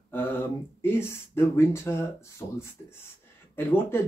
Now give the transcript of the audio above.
is the winter solstice. And what that